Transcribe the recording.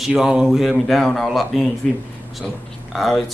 She the only one who held me down. I was locked in, you feel me? So I always.